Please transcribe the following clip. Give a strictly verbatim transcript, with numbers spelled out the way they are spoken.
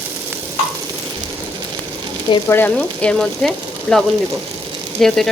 এরপরে আমি এর মধ্যে লবণ দিব, যেহেতু এটা।